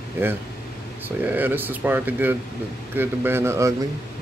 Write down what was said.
Yeah. So yeah, this is part of the good, the bad, and the ugly.